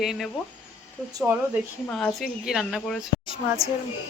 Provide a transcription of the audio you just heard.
খেয়ে নেবো। তো চলো দেখি মা আজকে কী কী রান্না করেছে। মাছের।